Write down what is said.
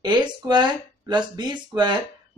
A square plus B square.